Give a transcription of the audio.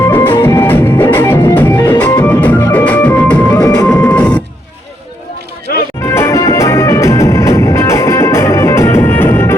(no speech)